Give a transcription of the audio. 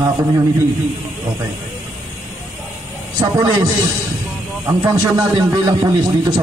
Community. Okay. Sa pulis, ang function natin bilang pulis dito sa